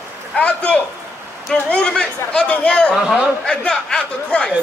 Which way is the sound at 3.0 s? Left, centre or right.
Centre.